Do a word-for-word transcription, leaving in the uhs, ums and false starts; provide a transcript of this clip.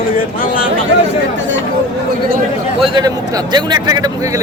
ওই গেটে মুখটা, যে কোনো একটা গেটে মুখে গেলে।